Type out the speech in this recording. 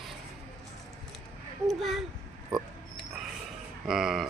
ம்.